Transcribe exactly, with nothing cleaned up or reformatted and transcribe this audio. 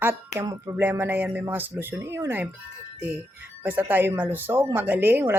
At yung problema na yan, may mga solusyon, iyon ang importante. Basta tayo malusog, magaling, wala.